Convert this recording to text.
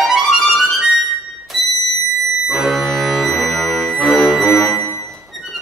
(no speech)